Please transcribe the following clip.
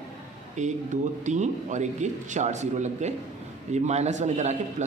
1 2 3 और एक ये 4 0 लग गए, ये -1 इधर आके प्लस।